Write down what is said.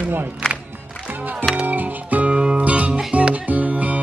White.